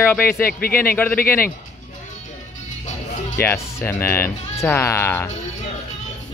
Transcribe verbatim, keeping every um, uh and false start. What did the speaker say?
Basic, beginning, go to the beginning. Yes, and then ta.